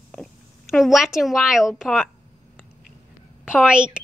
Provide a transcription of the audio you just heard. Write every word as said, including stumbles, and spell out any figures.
Wet n Wild Park.